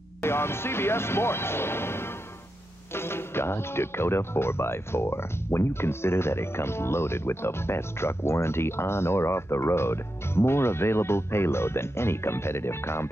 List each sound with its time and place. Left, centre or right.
0.2 s speech: left